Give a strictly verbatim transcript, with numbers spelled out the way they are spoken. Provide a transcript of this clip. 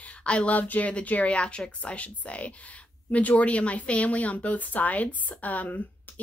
I love ger- the geriatrics, I should say. Majority of my family on both sides, um,